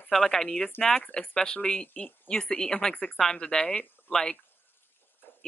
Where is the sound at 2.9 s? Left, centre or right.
Left.